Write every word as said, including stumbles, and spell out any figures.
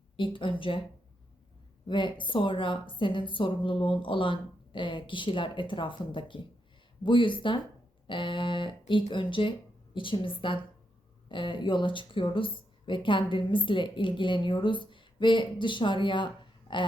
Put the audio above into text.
İlk önce ve sonra senin sorumluluğun olan e, kişiler etrafındaki. Bu yüzden e, ilk önce içimizden e, yola çıkıyoruz ve kendimizle ilgileniyoruz ve dışarıya.